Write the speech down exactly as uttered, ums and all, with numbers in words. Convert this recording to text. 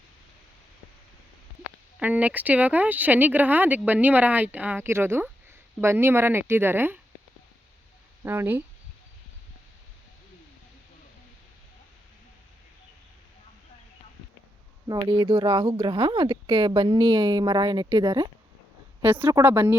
And next ಇವಾಗ ಶನಿ ಗ್ರಹ, ಅದಕ್ಕೆ ಬನ್ನಿ ಮರ ಹಾಕಿರೋದು, ಬನ್ನಿ ಮರ ನೆಟ್ಟಿದ್ದಾರೆ ನೋಡಿ. ನೋಡಿ, ಇದು ರಾಹುಗ್ರಹ, ಅದಕ್ಕೆ ಬನ್ನಿ ಮರ ನೆಟ್ಟಿದ್ದಾರೆ. ಹೆಸರು ಕೂಡ ಬನ್ನಿ.